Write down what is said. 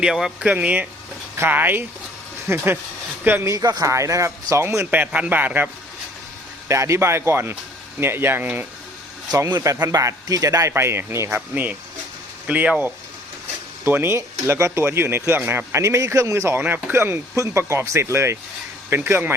เดียวครับ เครื่องนี้ขาย เครื่องนี้ก็ขายนะครับ 28,000 บาทครับ แต่อธิบายก่อนเนี่ยอย่าง 28,000 บาทที่จะได้ไปเนี่ยนี่ครับ นี่เกลียว ตัวนี้แล้วก็ตัวที่อยู่ในเครื่องนะครับ อันนี้ไม่ใช่เครื่องมือสองนะครับ เครื่องเพิ่งประกอบเสร็จเลย เป็นเครื่องใหม่